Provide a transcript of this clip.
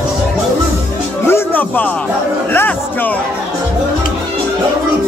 Luna Bar, let's go!